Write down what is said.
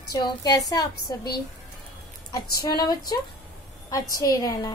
बच्चों, कैसे आप सभी? अच्छे हो ना बच्चों? अच्छे ही रहना।